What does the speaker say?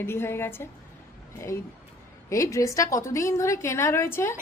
Ready হয়ে গেছে। এই ড্রেসটা কতদিন ধরে কেনা রয়েছে।